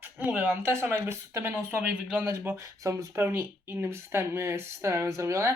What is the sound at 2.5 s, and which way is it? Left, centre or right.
Speech, right.